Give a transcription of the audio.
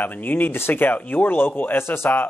And you need to seek out your local SSI